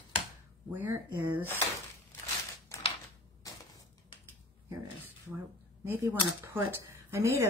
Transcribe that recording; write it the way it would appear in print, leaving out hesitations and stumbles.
Where is, here it is. Do I maybe want to put, I made a